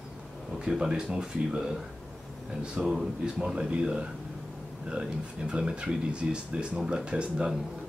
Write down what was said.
Okay, but there's no fever, and so it's more likely a inflammatory disease. There's no blood test done.